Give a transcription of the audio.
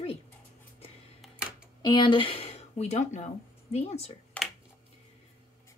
And we don't know the answer.